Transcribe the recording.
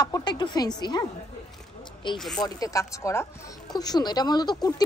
কাপড়টা একটু ফেন্সি, হ্যাঁ, এই যে বডিতে কাজ করা, খুব সুন্দর। এটা মূলত কুর্তি।